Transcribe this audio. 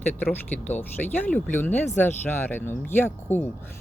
Трошки довше. Я люблю не зажарену, м'яку.